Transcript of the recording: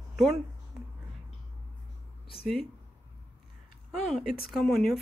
Don't see. It's come on your